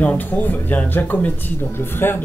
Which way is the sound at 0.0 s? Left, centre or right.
Left.